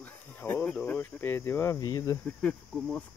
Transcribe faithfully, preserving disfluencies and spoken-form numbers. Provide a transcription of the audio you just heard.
Rodou, perdeu a vida. Ficou moscando.